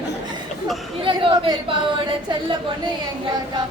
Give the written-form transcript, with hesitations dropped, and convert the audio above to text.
இளங்கோ பெரியப்பாவோட செல்ல பொண்ணு எங்க அக்கா.